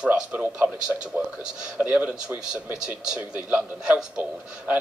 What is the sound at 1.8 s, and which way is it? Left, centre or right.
A man's voice, centre.